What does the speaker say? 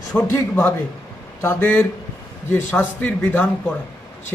সঠিকভাবে তাদের যে শাস্তির বিধান করা।